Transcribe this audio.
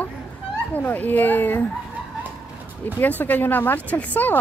Bueno, y pienso que hay una marcha el sábado.